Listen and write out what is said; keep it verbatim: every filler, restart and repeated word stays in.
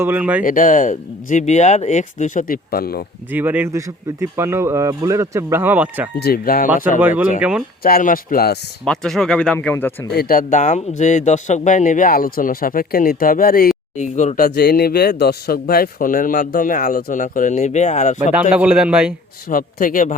বলেন ভাই। এটা জিবিআর এক্স দুইশো তিপ্পান্ন। জিবার এক্স দুশো তিপ্পান্ন বুলের হচ্ছে ব্রাহ্মা বাচ্চা। জি, ব্রাহ্মা। বাচ্চার বয়স বলেন কেমন? চার মাস প্লাস। বাচ্চা সহ গাভী দাম কেমন যাচ্ছেন ভাই? এটার দাম যে দর্শক ভাই নেবে আলোচনা সাপেক্ষে নিতে হবে। আর এই এই গরুটা যেই নেবে দর্শক ভাই ফোনের মাধ্যমে আলোচনা করে নেবে। আর ভাই দামটা বলে দেন ভাই। সব থেকে।